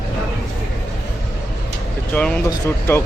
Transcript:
চরমন্দাজ রোডটাও।